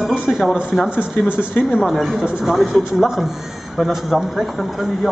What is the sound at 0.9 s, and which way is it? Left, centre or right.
Speech, centre.